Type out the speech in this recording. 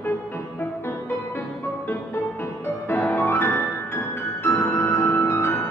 (no speech)